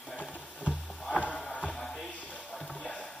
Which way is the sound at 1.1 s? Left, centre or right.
Left.